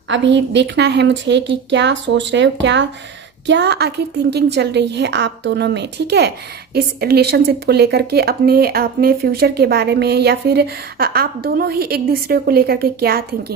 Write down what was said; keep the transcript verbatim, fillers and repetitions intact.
अभी देखना है मुझे कि क्या सोच रहे हो, क्या क्या आखिर थिंकिंग चल रही है आप दोनों में, ठीक है, इस रिलेशनशिप को लेकर के, अपने अपने फ्यूचर के बारे में, या फिर आप दोनों ही एक दूसरे को लेकर के क्या थिंकिंग।